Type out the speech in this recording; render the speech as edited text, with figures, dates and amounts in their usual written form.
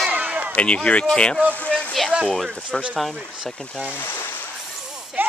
And you're here at camp? Yeah. For the first time, second time?